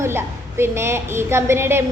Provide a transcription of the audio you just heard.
പിന്നെ ഈ കമ്പനിയുടെ